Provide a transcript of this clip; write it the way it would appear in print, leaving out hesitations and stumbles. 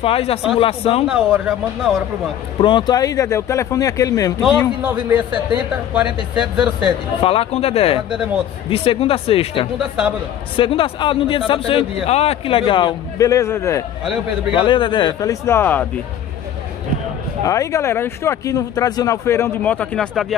Faz a simulação. Na hora, já mando na hora pro banco. Pronto, aí, Dedé, o telefone é aquele mesmo. 99670 4707. Falar com o Dedé. Falar com o Dedé Motos. De segunda a sexta. Segunda a sábado. Segunda a... Ah, no dia de sábado você... Ah, que legal. Beleza, Dedé. Valeu, Pedro. Obrigado. Valeu, Dedé. Felicidade. Aí, galera, eu estou aqui no tradicional feirão de moto aqui na cidade de